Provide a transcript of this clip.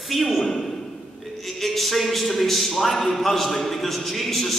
Fiul. It seems to be slightly puzzling because Jesus